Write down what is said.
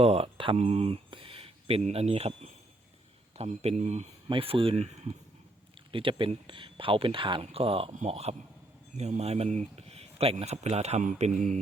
ก็ทำ เป็นอันนี้ครับ ทำเป็นไม้ฟืน หรือจะเป็นเผาเป็นถ่านก็เหมาะครับ เนื้อไม้มันแกร่งนะครับ เวลาทำเป็น